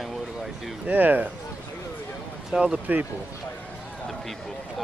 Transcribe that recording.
What do I do? Yeah. Tell the people. The people.